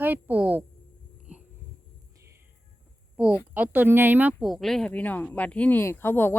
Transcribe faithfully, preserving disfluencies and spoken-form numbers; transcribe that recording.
เคยปลูก ปลูกเอาต้นใหญ่มาปลูกเลยค่ะพี่น้อง บัดที่นี่เขาบอกว่า